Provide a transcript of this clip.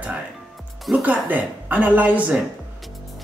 Time. Look at them, analyze them.